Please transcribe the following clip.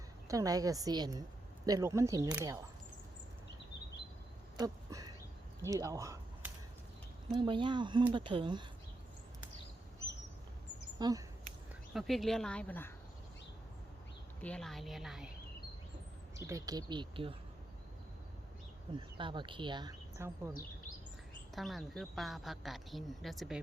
จั่งใดก็สิได้หลกมันถิ่มอยู่แล้ว อึบ ยื้อเอา มือบ่ยาว มือบ่ถึง เอ้า บักพริกเหลือหลายพุ้นน่ะ เหลือหลาย เหลือหลาย สิได้เก็บอีกอยู่ พุ้น ป่าบักเขือ ทางพุ้น ทางนั้นคือป่าผักกาดหิน เดี๋ยวสิไป